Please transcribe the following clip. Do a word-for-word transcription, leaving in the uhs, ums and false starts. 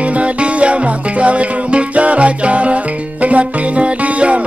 Nalia makuza wetu mucharachara, wangapi nalia.